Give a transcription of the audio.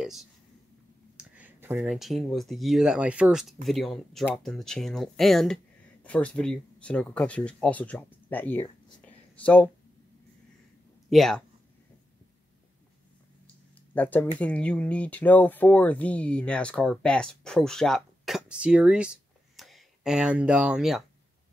Is. 2019 was the year that my first video dropped on the channel, and the first video, Sunoco Cup Series, also dropped that year. So, yeah. That's everything you need to know for the NASCAR Bass Pro Shop Cup Series. And, yeah.